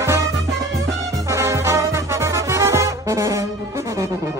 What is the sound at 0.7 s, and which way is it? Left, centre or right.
Music, centre.